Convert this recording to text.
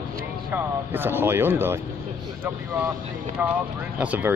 It's a Hyundai. That's a very